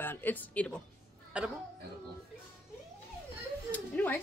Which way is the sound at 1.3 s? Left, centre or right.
Centre.